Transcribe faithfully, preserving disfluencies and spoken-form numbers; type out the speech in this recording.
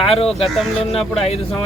Sir గతంలో ఉన్నప్పుడు ఐదు సంవత్సరాలు.